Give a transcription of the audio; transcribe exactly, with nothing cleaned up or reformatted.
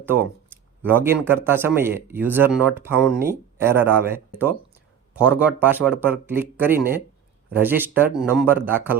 તો લોગિન કરતા સમયે યુઝર not ફાઉન્ડની error આવે તો ફોરગોટ પાસવર્ડ પર ક્લિક કરીને રજિસ્ટર્ડ નંબર દાખલ.